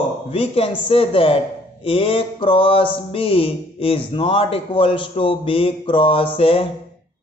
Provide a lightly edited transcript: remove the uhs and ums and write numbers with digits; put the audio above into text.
We can say that A cross B is not equals to B cross A.